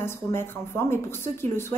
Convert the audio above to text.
À se remettre en forme et pour ceux qui le souhaitent.